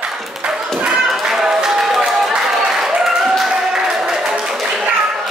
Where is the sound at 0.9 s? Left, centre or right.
Centre.